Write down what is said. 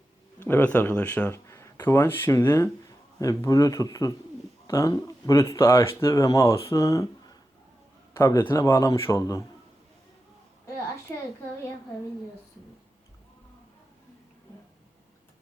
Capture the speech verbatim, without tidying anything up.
Evet arkadaşlar, Kıvanç şimdi e, Bluetooth'tan Bluetooth'u açtı ve mouse'u tabletine bağlamış oldu. E, aşağı yukarı yapabiliyorsunuz.